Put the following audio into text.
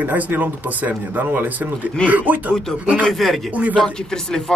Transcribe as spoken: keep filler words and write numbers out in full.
Hai să ne luăm după semne, dar nu, ăla e semnul de... Ni, uite, uite, unul e verde. Unul e verde. Toate trebuie să le fac.